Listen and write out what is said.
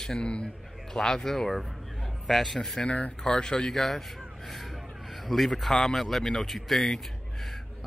Plaza or Fashion Center car show, you guys. Leave a comment, let me know what you think.